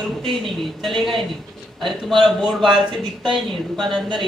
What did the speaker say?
रुकते ही नहीं है, चलेगा ही नहीं. अरे, तुम्हारा बोर्ड बाहर से दिखता ही नहीं है, दुकान अंदर है.